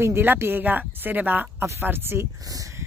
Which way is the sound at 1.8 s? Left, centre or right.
Right.